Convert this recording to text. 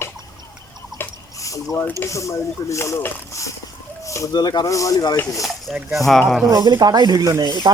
বোয়ালগুলো সব মাইলি চলে গেল। উজ্জ্বলে কারণে মালি বাড়াইছিল। হ্যাঁ হ্যাঁ। ওগুলি কাটাই ঢুকলো না।